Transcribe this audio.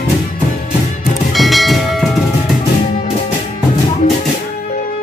(no speech)